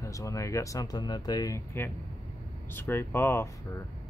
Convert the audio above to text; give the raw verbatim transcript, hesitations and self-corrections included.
Is when they got something that they can't scrape off or.